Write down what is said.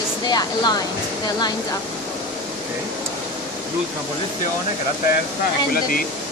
They are aligned. They're lined up. Ok. L'ultima posizione, che è la terza, è quella di